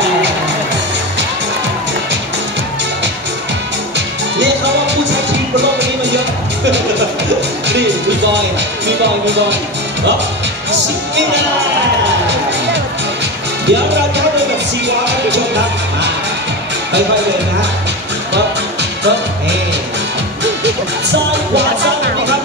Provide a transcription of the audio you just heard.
เรียกเขาว่าผู้ใช้ชีวิตบนโลกใบนี้มาเยอะ นี่บีบอยบีบอยบีบอย นี่นะ เดี๋ยวเราจะให้เดินแบบซีวอล์คครับผู้ชมครับมา ค่อยๆเดินนะ ปั๊บปั๊บนี่ ซ้ายขวาซ้ายแบบนี้ครับ